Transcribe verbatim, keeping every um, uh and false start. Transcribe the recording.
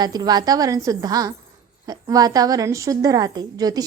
वातावरण सुद्धा वातावरण शुद्ध राहते. ज्योतिष.